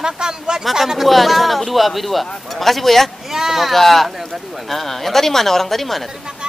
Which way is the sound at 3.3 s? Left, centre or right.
Centre.